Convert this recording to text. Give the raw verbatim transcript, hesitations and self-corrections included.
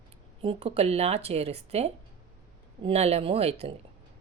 ఇంకొక లా చేరిస్తే నలము అవుతుంది.